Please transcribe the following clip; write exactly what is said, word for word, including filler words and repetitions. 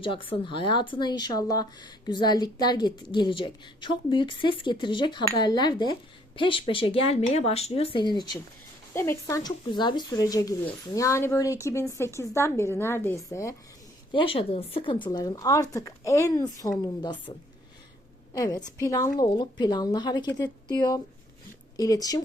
Hayatına inşallah güzellikler gelecek. Çok büyük ses getirecek haberler de peş peşe gelmeye başlıyor senin için. Demek sen çok güzel bir sürece giriyorsun. Yani böyle iki bin sekizden beri neredeyse yaşadığın sıkıntıların artık en sonundasın. Evet, planlı olup planlı hareket et diyor. İletişim